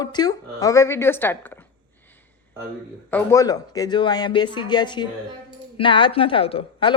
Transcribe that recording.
થયું. હવે video start કરો. આ વિડીયો. હવે બોલો કે જો અહીંયા બેસી ગયા છીએ. ના, હાથ નથી આવતો. હાલો.